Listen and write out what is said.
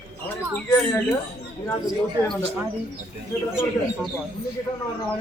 അവനെ കുങ്കിയാനയായിട്ട് ഇതിനകത്ത് യൂസ് ചെയ്യുന്നുണ്ട്. ഉണ്ണിക്കിട്ടെന്ന് പറഞ്ഞ.